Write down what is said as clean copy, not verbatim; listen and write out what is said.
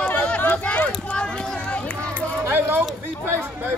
Hey, Logan, be patient, baby.